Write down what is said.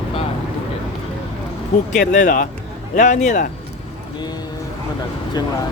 ใต้ภูเก็ต ภูเก็ตเลยเหรอ แล้วอันนี้ล่ะ นี่มาจากเชียงราย